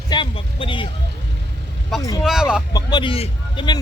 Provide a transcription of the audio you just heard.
แซมบักบ่ดี บักซัวบ่ บักบ่ดีจะแม่น